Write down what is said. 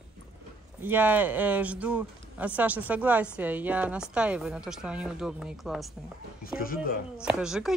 Я жду от Саши согласия. Я настаиваю на то, что они удобные и классные. Ну, скажи да. Скажи,